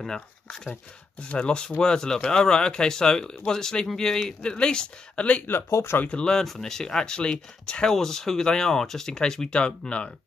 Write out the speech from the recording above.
Now, okay, I lost for words a little bit. All right, okay, so was it Sleeping Beauty? At least, look, Paw Patrol, you can learn from this. It actually tells us who they are, just in case we don't know.